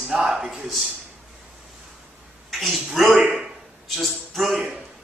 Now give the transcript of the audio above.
Not, because he's brilliant, just brilliant.